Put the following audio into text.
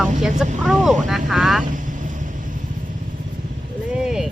องเขียนสักครู่นะคะ เลข